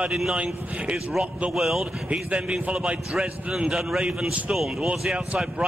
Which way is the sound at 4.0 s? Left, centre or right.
Centre.